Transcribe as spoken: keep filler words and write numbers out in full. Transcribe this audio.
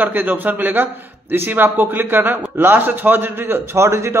करके जो ऑप्शन मिलेगा इसी में आपको क्लिक करना है। लास्ट छह डिजिट छह डिजिट।